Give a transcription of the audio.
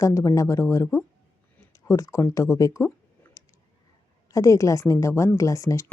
ಕಂದು ಬಣ್ಣ ಬರೋವರೆಗೂ ಹುರಿದ್ಕೊಂಡು ತಗೋಬೇಕು. ಅದೇ ಗ್ಲಾಸ್ನಿಂದ ಒಂದು ಗ್ಲಾಸ್ನಷ್ಟು.